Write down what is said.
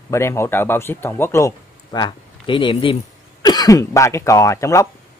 Bên em hỗ trợ bao ship toàn quốc luôn. Và kỷ niệm thêm ba cái cò chống lốc.